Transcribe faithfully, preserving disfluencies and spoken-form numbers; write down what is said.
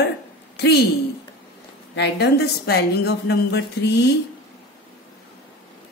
Three. Write down the spelling of number three.